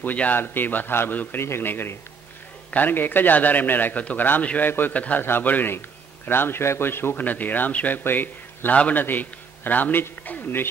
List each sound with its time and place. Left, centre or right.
0.0 s a man's voice: left